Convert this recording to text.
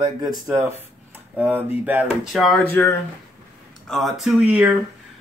That good stuff. The battery charger, 2-year.